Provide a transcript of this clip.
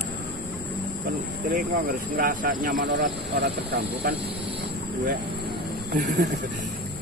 Kan kene harus ngerasa nyaman, ora terganggu kan gue.